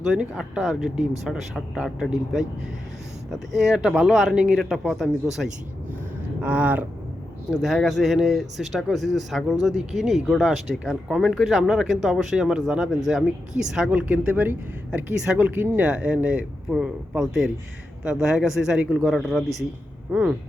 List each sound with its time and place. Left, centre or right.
0.0 s speech: centre
4.4 s speech: centre
4.7 s speech: centre
6.4 s speech: right
7.6 s speech: centre; by 15.8 s right
15.8 s speech: centre
16.6 s speech: centre
19.0 s speech: centre
20.1 s speech: right